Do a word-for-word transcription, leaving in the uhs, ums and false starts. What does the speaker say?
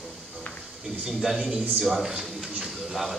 No? Quindi fin dall'inizio, anche se l'edificio crollava.